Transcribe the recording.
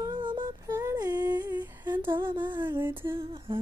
All of my pretty and all of my ugly too.